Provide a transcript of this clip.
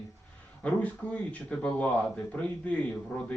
Русь кличе тебе, ладе, прийди, вроди.